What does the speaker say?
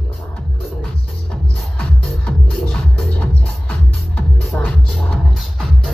Your mind, you disrespect it. You try to reject it. 'Cause I'm in charge.